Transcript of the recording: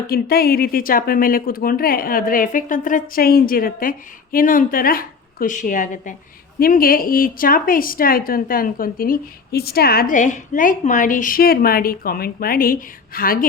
ಕ್ಕಿಂತ ಈ ರೀತಿ ಚಾಪೆ ಮೇಲೆ ಕೂತ್ಕೊಂಡ್ರೆ ಅದರ ಎಫೆಕ್ಟ್ ಒಂಥರ ಚೇಂಜ್ ಇರುತ್ತೆ, ಏನೋ ಒಂಥರ ಖುಷಿ ಆಗುತ್ತೆ. ನಿಮಗೆ ಈ ಚಾಪೆ ಇಷ್ಟ ಆಯಿತು ಅಂತ ಅಂದ್ಕೊತೀನಿ. ಇಷ್ಟ ಆದರೆ ಲೈಕ್ ಮಾಡಿ, ಶೇರ್ ಮಾಡಿ, ಕಾಮೆಂಟ್ ಮಾಡಿ. ಹಾಗೆ.